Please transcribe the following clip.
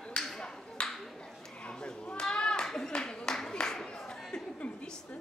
Non me gusta. Budista.